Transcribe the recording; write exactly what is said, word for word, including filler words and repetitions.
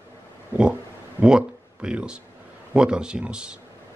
О, вот появился. Вот он синус.